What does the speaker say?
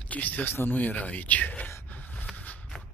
Chestia asta nu era aici.